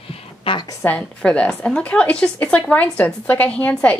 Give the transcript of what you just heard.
accent for this. And look how it's like rhinestones. It's like I hand set.